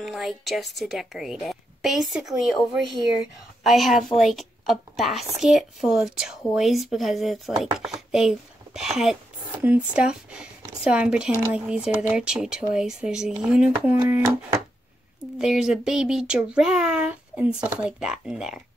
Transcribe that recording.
Like just to decorate it. Basically, over here, I have like a basket full of toys because it's like they've pets and stuff. So I'm pretending like these are their chew toys. There's a unicorn, there's a baby giraffe, and stuff like that in there.